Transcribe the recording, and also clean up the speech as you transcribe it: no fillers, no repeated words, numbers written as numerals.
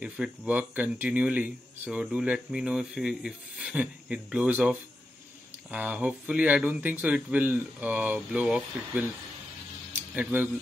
If it work continually, so do let me know if it blows off. Hopefully, I don't think so it will blow off. It will.